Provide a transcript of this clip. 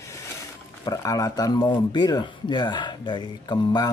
Peralatan mobil ya, dari kembang.